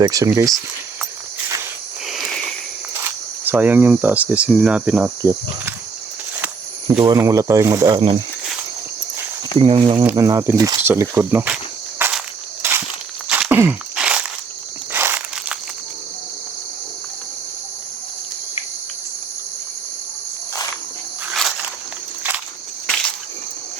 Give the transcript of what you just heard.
Section, guys. Sayang yung taas, guys, hindi natin naakyat. Gawa nung wala tayong madaanan. Tingnan lang muna natin dito sa likod, no.